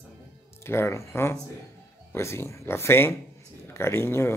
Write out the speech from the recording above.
Claro, ¿no? Sí. Pues sí, la fe, el cariño.